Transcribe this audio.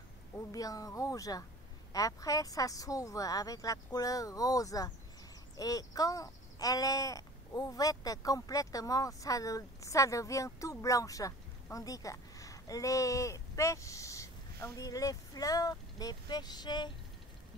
Ou bien rouge. Et après, ça s'ouvre avec la couleur rose. Et quand elle est ouverte complètement, ça devient tout blanche. On dit que les pêches, on dit les fleurs des pêchers.